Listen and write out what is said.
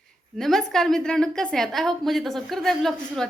नमस्कार मित्रांनो, कसे आहात? I hope मजेत असत. करत आहे ब्लॉगची सुरुवात.